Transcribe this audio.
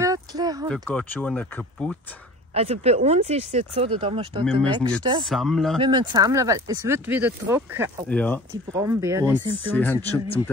Da geht schon einer kaputt. Also bei uns ist es jetzt so, da steht der Wir müssen Nächste. Jetzt sammeln. Wir müssen sammeln, weil es wird wieder trocken. Ja. Die Brombeeren sind bei Und sie uns haben schon zum